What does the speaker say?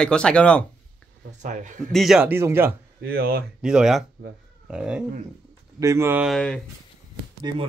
Có sạch hơn không? Có sạch. Đi chưa? Đi dùng chưa? Đi rồi. Đi rồi á? Vâng. Đấy. Đi một.